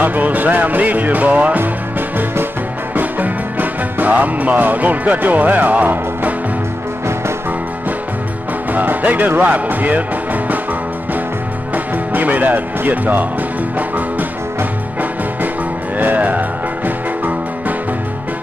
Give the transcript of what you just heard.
Uncle Sam needs you, boy. I'm gonna cut your hair off. Take this rifle, kid. Give me that guitar. Yeah.